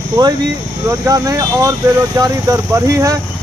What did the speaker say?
कोई भी रोजगार नहीं और बेरोजगारी दर बढ़ी है।